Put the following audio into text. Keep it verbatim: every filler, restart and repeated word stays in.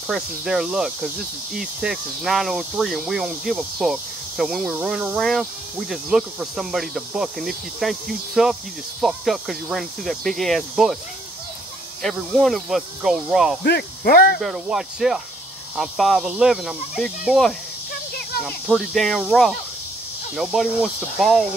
Presses their luck, cause this is East Texas nine oh three and we don't give a fuck. So when we run around, we just looking for somebody to buck. And if you think you tough, you just fucked up cause you ran into that big ass bus. Every one of us go raw. Big bird. You better watch out. I'm five eleven, I'm a big boy, and I'm pretty damn raw. Nobody wants to ball.